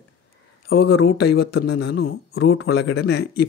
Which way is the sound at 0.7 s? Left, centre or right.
Left.